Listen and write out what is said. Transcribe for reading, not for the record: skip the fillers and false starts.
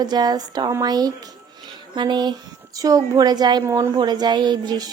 Just অমায়িক, মানে চোখ ভরে যায়, মন ভরে যায় এই দৃশ্য।